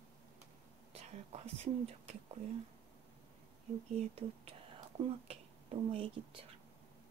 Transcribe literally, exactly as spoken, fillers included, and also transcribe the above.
잘 컸으면 좋겠고요. 여기에도 조그맣게 너무 애기처럼.